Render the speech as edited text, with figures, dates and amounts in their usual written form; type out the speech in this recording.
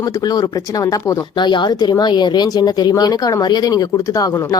குடும்பத்துக்குள்ள ஒரு பிரச்சனை வந்தா போதும், நான் யாரு தெரியுமா, என் ரேஞ்ச் என்ன தெரியுமா, எனக்கான மரியாதை நீங்க கொடுத்துதான் ஆகணும்.